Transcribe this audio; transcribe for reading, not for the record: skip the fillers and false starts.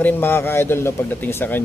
Rin mga ka-idol, no, pagdating sa kanya.